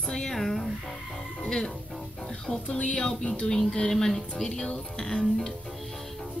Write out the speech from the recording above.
So yeah, hopefully I'll be doing good in my next video, and.